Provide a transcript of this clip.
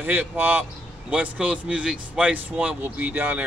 Hip hop, West Coast music, Spice One will be down there.